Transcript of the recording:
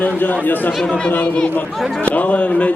Yasaklama kararı bulunmak. Çağlayan.